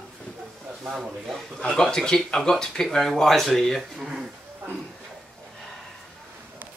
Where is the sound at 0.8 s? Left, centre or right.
Centre.